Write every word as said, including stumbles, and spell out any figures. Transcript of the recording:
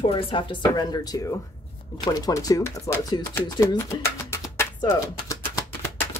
Taurus have to surrender to in twenty twenty-two? That's a lot of twos, twos, twos. So.